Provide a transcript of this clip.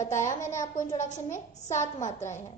बताया मैंने आपको इंट्रोडक्शन में, 7 मात्राएं हैं।